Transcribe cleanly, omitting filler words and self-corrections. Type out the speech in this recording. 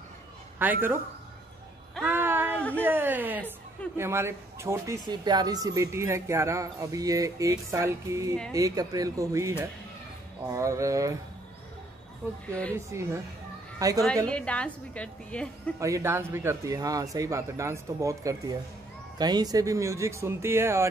हाय करो, हाय, यस। ये हमारे छोटी सी प्यारी सी बेटी है क्यारा। अभी ये 1 साल की 1 अप्रैल को हुई है और बहुत प्यारी सी है। हाय करो। और ये डांस भी करती है। और ये डांस भी करती है, हाँ सही बात है, डांस तो बहुत करती है। कहीं से भी म्यूजिक सुनती है और।